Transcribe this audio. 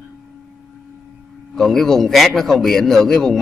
Còn cái vùng khác nó không bị ảnh hưởng, cái vùng.